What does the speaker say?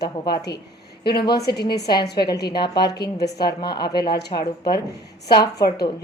હોવાથી યુનિવર્સિટીની science ફેકલ્ટીના parking વિસ્તારમાં આવેલા ઝાડ ઉપર સાપ ફરતો.